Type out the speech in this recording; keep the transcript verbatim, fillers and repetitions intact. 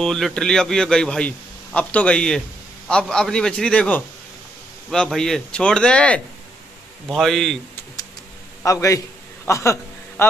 Literally अब ये गई भाई, अब तो गई है, अब अपनी बचरी देखो। वाह भाई ये छोड़ दे भाई, अब गई। अब।